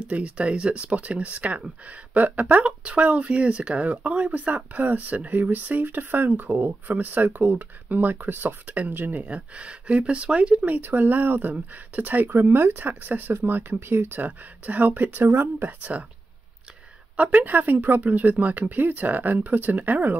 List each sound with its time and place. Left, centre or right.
0.1 s speech: right
9.2 s speech: right
10.6 s speech: right
12.3 s speech: right
17.2 s speech: right
18.0 s speech: right